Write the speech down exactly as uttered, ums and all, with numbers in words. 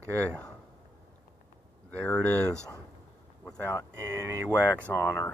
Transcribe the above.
Okay, there it is, without any wax on her.